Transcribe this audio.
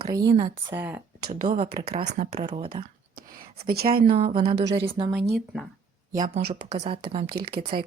Україна – це чудова, прекрасна природа. Звичайно, вона дуже різноманітна. Я можу показати вам тільки цей.